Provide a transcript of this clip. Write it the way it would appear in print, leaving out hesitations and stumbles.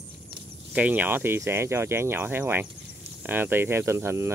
Cây nhỏ thì sẽ cho trái nhỏ thế các bạn. Tùy theo tình hình.